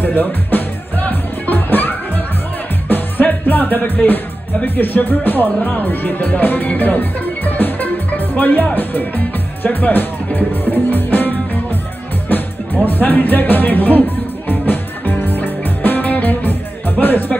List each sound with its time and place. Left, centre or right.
0.0 s music: left
4.6 s speech: left
6.8 s music: left
8.4 s speech: left
8.7 s music: left
17.0 s speech: left